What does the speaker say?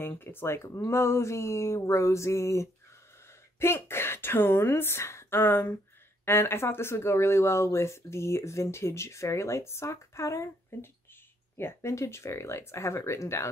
It's like mauvey, rosy, pink tones. And I thought this would go really well with the Vintage Fairylights sock pattern. Vintage? Yeah, Vintage Fairy Lights. I have it written down.